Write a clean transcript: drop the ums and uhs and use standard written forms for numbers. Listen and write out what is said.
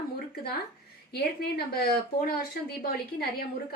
முறுக்கு தான். ஏற்கனவே நம்ம போன வருஷம் தீபாவளிக்கு நிறைய முறுக்கு.